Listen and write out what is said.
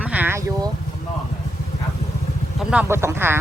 หาอยู่ ทำนองน่ะครับอยู่ ทำนองบ่ต้องถาม